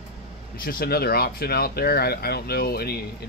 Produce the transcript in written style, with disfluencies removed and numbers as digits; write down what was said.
It's just another option out there. I don't know any